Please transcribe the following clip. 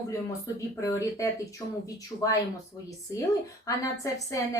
Собі пріоритети, в чому відчуваємо свої сили, а на це все не